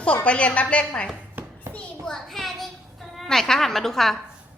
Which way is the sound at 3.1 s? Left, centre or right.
Centre.